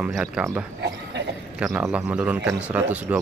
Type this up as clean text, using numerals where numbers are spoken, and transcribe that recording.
Melihat Ka'bah karena Allah menurunkan 120.